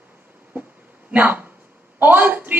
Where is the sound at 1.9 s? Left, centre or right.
Right.